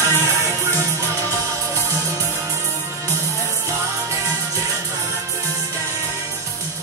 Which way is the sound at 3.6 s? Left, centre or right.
Right.